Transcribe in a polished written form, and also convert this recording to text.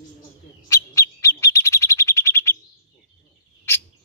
(no speech)